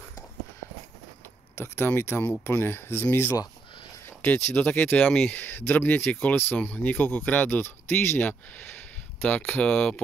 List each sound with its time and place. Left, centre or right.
1.5 s speech: left
4.2 s speech: left
9.6 s speech: centre